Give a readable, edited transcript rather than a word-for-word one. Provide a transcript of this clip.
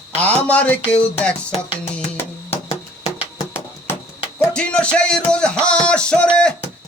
আমার কেউ দেখসতনি। কঠিন সেই রোজ হাসরে।